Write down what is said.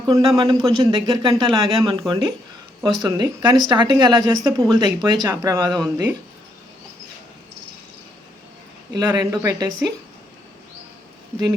కాకుండా మనం కొంచెం దగ్గర కంటా లాగామనుకోండి వస్తుంది. కానీ స్టార్టింగ్ అలా చేస్తే పువ్వులు తెగిపోయే ప్రమాదం ఉంది. ఇలా రెండు పెట్టేసి దీన్ని.